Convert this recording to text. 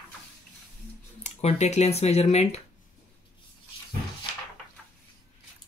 Contact lens measurement.